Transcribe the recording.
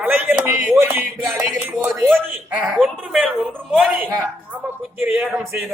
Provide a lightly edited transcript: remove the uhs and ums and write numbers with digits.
அலைகள் மோதி அலைகள் மோதி ஒன்று மேல் ஒன்று மோதி காமபுத்திர ஏகம் செய்த.